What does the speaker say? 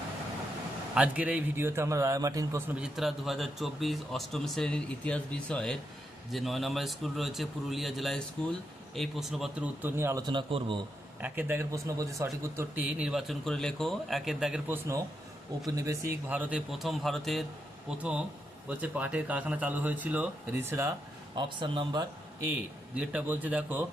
আজকের এই ভিডিওতে আমরা রায়মার্টিন প্রশ্ন বিচিত্রা 2024 অষ্টম শ্রেণীর ইতিহাস বিষয়ের যে 9 নম্বর স্কুল রয়েছে পুরুলিয়া জেলা স্কুল, এই প্রশ্নপত্রের উত্তর নিয়ে আলোচনা করব। একের দাগের প্রশ্ন বলছে সঠিক উত্তরটি নির্বাচন করে লেখো। একের দাগের প্রশ্ন, ঔপনিবেশিক ভারতের প্রথম বলছে পাটের কারখানা চালু হয়েছিল রিষড়া, option number A. দুয়েরটা বলছে দেখো,